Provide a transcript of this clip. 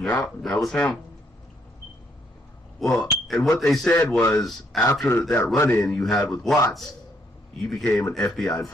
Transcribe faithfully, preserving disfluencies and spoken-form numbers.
Yep, that was him. Well, and what they said was after that run-in you had with Watts, you became an F B I.